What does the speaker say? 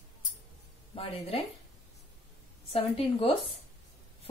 ಮಾಡಿದ್ರೆ 17 goes.